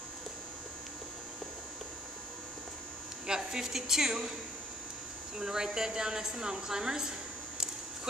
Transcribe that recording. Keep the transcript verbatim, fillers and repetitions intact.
You got fifty-two. So I'm gonna write that down next to mountain climbers.